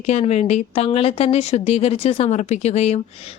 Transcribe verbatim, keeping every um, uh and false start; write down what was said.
വേണ്ടി തങ്ങളെ തന്നെ ശുദ്ധീകരിച്ച് സമർപ്പിക്കുകയും.